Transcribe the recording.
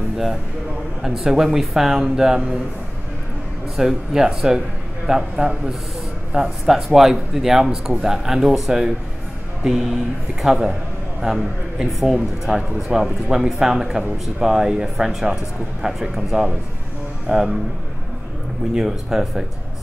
And so when we found, that's why the album is called that, and also the cover informed the title as well, because when we found the cover, which was by a French artist called Patrick Gonzalez, we knew it was perfect.